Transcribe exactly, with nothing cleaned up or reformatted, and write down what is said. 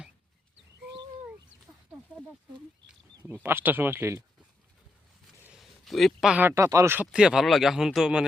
পাঁচটার সময় আসলে। তো এই পাহাড়টা আরো সব থেকে ভালো লাগে এখন তো মানে।